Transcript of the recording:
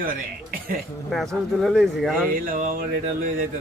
না, ছবি তুলে লইছি। এই এটা লয়ে যাইতে।